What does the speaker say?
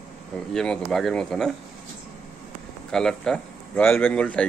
ইয়ের মতো, বাঘের মতো না? কালারটা রয়্যাল বেঙ্গল টাইগার।